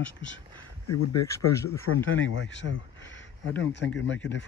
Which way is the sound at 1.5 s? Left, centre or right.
Centre.